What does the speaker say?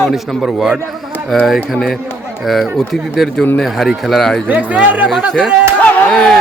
19 নম্বর word. এখানে অতিথিদের জন্য হাড়ি খেলার আয়োজন হয়েছে।